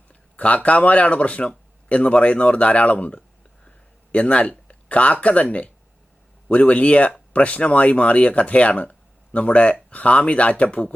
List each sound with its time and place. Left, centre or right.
0.1 s speech: left